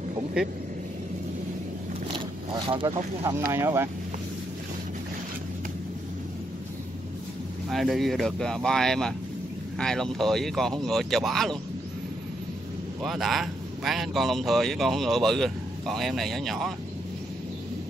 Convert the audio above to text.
Khủng khiếp. Rồi thôi kết thúc hôm nay nha các bạn. Nay đi được ba em à, hai lông thừa với con hổ ngựa chờ bá luôn. Quá đã, bán con lông thừa với con hổ ngựa bự rồi, còn em này nhỏ nhỏ.